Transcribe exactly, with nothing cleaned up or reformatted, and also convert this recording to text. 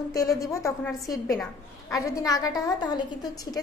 তেলে দিব তখন আর ছিটবে না, আর যদি না কাটা হয় তাহলে কিন্তু ছিটে।